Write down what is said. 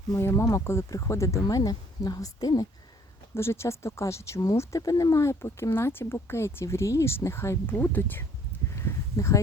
Моя мама, коли приходить до мене на гостини, дуже часто каже, чому в тебе немає по кімнаті букетів? Ріж, нехай будуть, нехай.